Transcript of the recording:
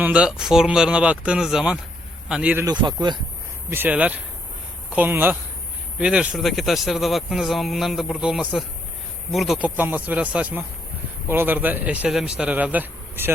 Bunun da formlarına baktığınız zaman hani irili ufaklı bir şeyler konulabilir. Şuradaki taşlara da baktığınız zaman bunların da burada olması, burada toplanması biraz saçma. Oraları da eşelemişler herhalde. Bir